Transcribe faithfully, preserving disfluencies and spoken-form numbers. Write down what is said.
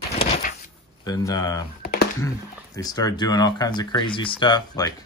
Then uh, they started doing all kinds of crazy stuff, like